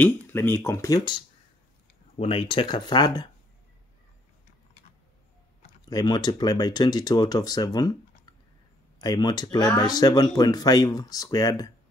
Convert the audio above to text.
Let me compute. When I take a third, I multiply by 22 out of 7. I multiply by 7.5 squared.